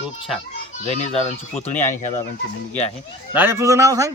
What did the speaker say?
खूप छान. गणेश दादांची पुतणी आणि ह्या दादांची मुलगी आहे. दादा, तुझं नाव सांग.